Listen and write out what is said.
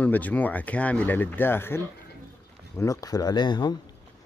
المجموعة كاملة للداخل ونقفل عليهم.